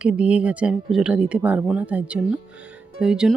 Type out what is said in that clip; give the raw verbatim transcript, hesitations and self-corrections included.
দিয়ে গেছে, আমি পুজোটা দিতে পারবো না তার জন্য। তো ওই জন্য।